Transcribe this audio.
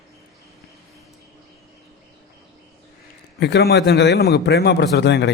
விக்ரமாதித்தன் கதைகள் நமக்கு பிரேமா பிரசுரத்துலையும் கிடைக்கும்.